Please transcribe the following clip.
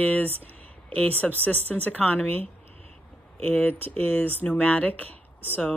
Is a subsistence economy. It is nomadic, so.